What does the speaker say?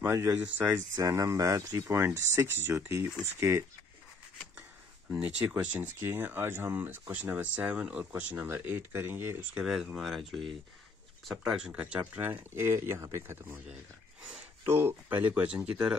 हमारी जो exercise number 3.6 जो थी उसके हमने 6 क्वेश्चंस किए हैं। आज हम क्वेश्चन नंबर 7 और क्वेश्चन नंबर 8 करेंगे। उसके बाद हमारा जो ये सब्ट्रैक्शन का चैप्टर है ये यहाँ पे ख़त्म हो जाएगा। तो पहले क्वेश्चन की तरफ।